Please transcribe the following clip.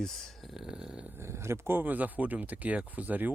Із грибковими захворюваннями, такі як фузаріоз.